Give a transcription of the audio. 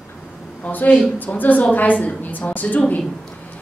哦，所以从这时候开始，你从十住品。